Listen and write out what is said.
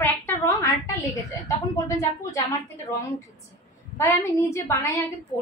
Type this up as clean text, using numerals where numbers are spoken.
একটা রং আরেকটা লেগে যায়, তখন বলবেন যে আপু জামার থেকে রং উঠেছে। ভাই আমি নিজে বানাই আগে।